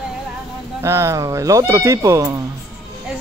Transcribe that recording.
Ah, el otro tipo.